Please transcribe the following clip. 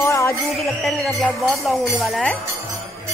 और आज मुझे लगता है मेरा ब्लॉग बहुत लॉन्ग होने वाला है।